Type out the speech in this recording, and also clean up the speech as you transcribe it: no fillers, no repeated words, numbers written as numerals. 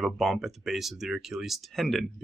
A bump at the base of their Achilles tendon.